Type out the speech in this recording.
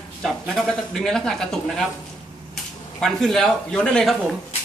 จับนะครับแล้วก็ดึงในลักษณะกระตุกนะครับ ควันขึ้นแล้วโยนได้เลยครับผม